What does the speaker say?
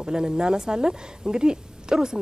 ብለን እናነሳለን። እንግዲህ ጥሩ።